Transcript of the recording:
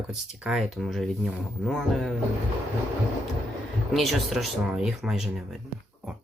От стікає, то може від нього. Ну, але нічого страшного, їх майже не видно. О.